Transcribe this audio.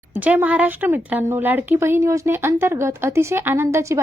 जय महाराष्ट्र मित्रांनो, लाडकी बहीण योजनेअंतर्गत अतिशय आनंदाची.